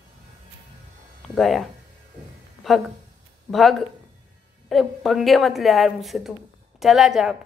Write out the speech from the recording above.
गया, भग भग। अरे पंगे मत ले यार मुझसे, तू चला जा।